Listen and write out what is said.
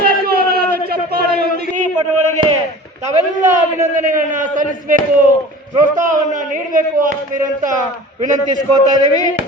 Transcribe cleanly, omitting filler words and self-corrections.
ಜೋರಾದ ಚಪ್ಪಾಳೆಯೊಂದಿಗೆ ಈ ಪಟುಗಳಿಗೆ ತಾವೆಲ್ಲ ಅಭಿನಂದನೆಗಳನ್ನ ಸಲ್ಲಿಸಬೇಕು, ಪ್ರೋತ್ಸಾಹವನ್ನ ನೀಡಬೇಕು ಆತ್ಮೀಯರಂತ ವಿನಂತಿಸ್ಕೋತಾ ಇದ್ದೀವಿ.